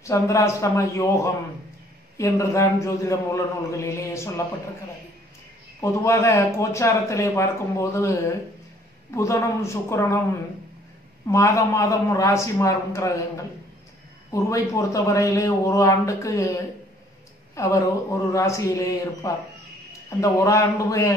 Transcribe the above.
சந்திராஷ்டம யோகம் என்றுதான் ஜோதிட மூல நூல்களிலே சொல்லப்பட்டிருக்கிறது. பொதுவாக கோச்சாரத்திலே பார்க்கும்போது புதனும் சுக்கிரனும் மாதம் மாதம் ராசி மாறும் கிரகங்கள். குருவை பொறுத்தவரையிலே ஒரு ஆண்டுக்கு அவர் ஒரு ராசியிலே இருப்பார். அந்த ஒரு ஆண்டுமே.